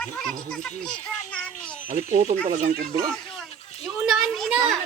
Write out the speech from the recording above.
Dito sa playground namin. Aliputon talagang kubra. Yung unaan, ina.